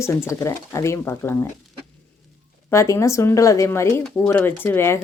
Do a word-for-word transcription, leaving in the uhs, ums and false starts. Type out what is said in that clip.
செஞ்சுருக்கிறேன், அதையும் பார்க்கலாங்க. பார்த்திங்கன்னா சுண்டல் அதே மாதிரி ஊற வச்சு வேக.